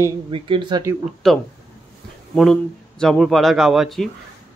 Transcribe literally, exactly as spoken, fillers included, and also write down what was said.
विकेंडसाठी उत्तम म्हणून जांभूळपाडा गावाची.